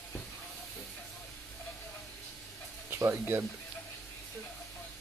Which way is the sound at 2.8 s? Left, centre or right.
Right.